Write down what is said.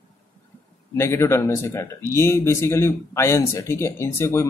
Negative terminal से connected. ये basically ions है, ठीक है, इनसे कोई।